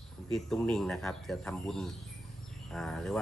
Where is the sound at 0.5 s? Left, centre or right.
Centre.